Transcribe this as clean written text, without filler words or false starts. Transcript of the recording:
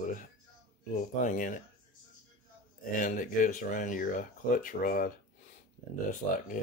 With a little thing in it, and it goes around your clutch rod and does like this.